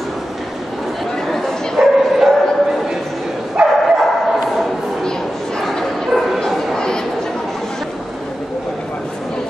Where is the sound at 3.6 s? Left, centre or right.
Centre.